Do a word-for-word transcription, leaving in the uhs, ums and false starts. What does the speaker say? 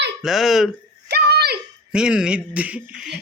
Love, ನೀನ್ ನಿದ್ದೆ.